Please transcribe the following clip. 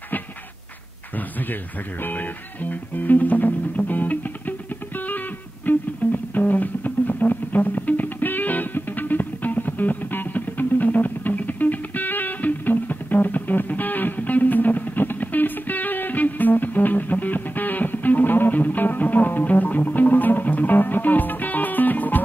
Thank you, thank you, thank you.